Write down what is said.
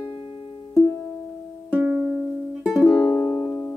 (no speech)